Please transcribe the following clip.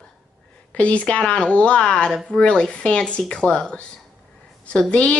Because he's got on a lot of really fancy clothes. So these